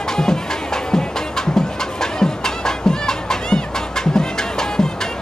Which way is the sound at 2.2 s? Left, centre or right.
Left.